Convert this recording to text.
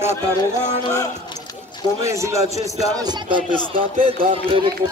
Romană. Comenzile acestea nu sunt atestate, dar le recomand.